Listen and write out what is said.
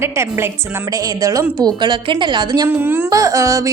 Templates, നമ്മുടെ ഇതളും പൂക്കളും ഒക്കെ ഉണ്ടല്ലോ, അത് ഞാൻ മുമ്പ്.